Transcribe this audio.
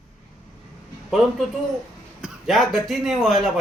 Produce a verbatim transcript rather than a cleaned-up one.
परंतु तो ज्या गतीने व्हायला पाहिजे.